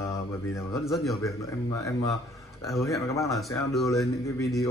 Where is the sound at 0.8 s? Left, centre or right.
Centre.